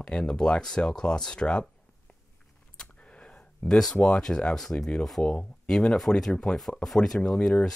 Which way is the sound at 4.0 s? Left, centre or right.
Centre.